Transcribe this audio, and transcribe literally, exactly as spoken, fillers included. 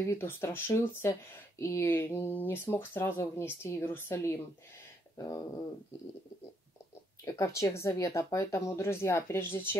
Давид устрашился и не смог сразу внести в Иерусалим ковчег Завета. Поэтому, друзья, прежде чем